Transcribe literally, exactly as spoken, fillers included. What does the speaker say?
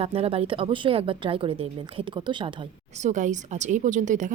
আপনারা বাড়িতে অবশ্যই একবার ট্রাই করে দেখবেন, খেতে কত স্বাদ হয়। সো গাইজ, আজ এই পর্যন্তই। দেখা।